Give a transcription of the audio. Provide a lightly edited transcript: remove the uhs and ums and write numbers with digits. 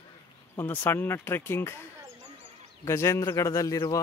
ಒಂದು ಸಣ್ಣ ಟ್ರೆಕ್ಕಿಂಗ್ ಗಜೇಂದ್ರಗಢದಲ್ಲಿರುವ.